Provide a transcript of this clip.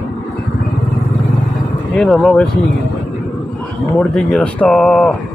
اے نہ نہ ویسی مڑ جائیے رستہ۔